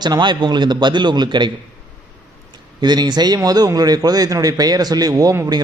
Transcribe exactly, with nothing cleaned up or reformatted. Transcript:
இப்போ உங்களுக்கு இந்த பதில் உங்களுக்கு கிடைக்கும். இதை நீங்கள் செய்யும் போது உங்களுடைய குலதெய்வத்தினுடைய பெயரை சொல்லி ஓம் அப்படிங்கிற.